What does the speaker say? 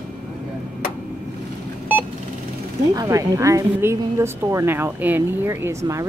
All right, I'm leaving the store now, and here is my